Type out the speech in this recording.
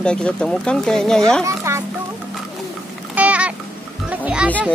Udah kita temukan kayaknya ya. Ada satu. Masih ada.